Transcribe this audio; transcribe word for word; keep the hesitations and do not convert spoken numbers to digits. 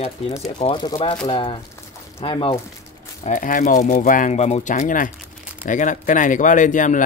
Thì nó sẽ có cho các bác là hai màu. Đấy, hai màu, màu vàng và màu trắng như này. Đấy, cái, cái này thì các bác lên cho em là.